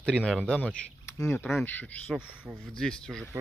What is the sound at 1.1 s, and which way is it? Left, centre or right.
Speech, left.